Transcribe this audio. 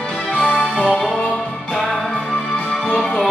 思ったこと。